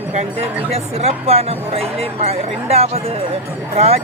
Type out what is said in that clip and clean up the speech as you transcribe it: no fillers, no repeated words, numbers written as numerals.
கண்டு மிக சிறப்பான முறையிலே இரண்டாவது.